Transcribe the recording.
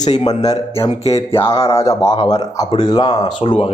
இசை மன்னர் MK Thyagaraja Bhagavathar அப்படிலாம் சொல்லுவாங்க.